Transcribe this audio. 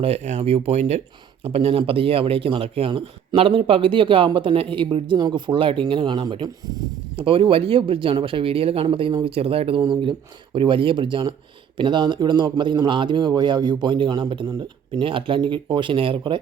View point. അപ്പം ഞാൻ പതിയെ അവിടേക്ക് നടക്കുകയാണ്. നടന്നൊരു പകുതിയൊക്കെ ആകുമ്പോൾ തന്നെ ഈ ബ്രിഡ്ജ് നമുക്ക് ഫുള്ളായിട്ട് ഇങ്ങനെ കാണാൻ പറ്റും. അപ്പോൾ ഒരു വലിയ ബ്രിഡ്ജാണ്. പക്ഷേ വീഡിയോയിൽ കാണുമ്പോഴത്തേക്കും നമുക്ക് ചെറുതായിട്ട് തോന്നുമെങ്കിലും ഒരു വലിയ ബ്രിഡ്ജാണ്. പിന്നെ അതാ ഇവിടെ നോക്കുമ്പോഴത്തേക്കും നമ്മൾ ആദ്യമേ പോയി ആ വ്യൂ പോയിൻറ്റ് കാണാൻ പറ്റുന്നുണ്ട്. പിന്നെ അറ്റ്ലാന്റിക് ഓഷ്യൻ ഏറെക്കുറെ.